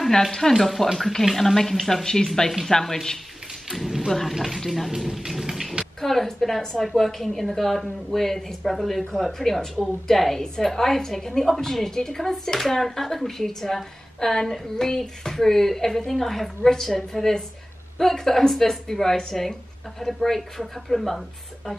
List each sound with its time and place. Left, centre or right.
0.5 s a woman's voice: centre
2.4 s a woman's voice: centre
3.6 s a sound: centre
4.1 s a woman's voice: centre
5.9 s a woman's voice: centre